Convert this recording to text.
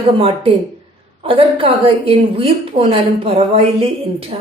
மாட்டேன். அதற்காக என் உயிர் போனாலும் பரவாயில்லை என்றார்.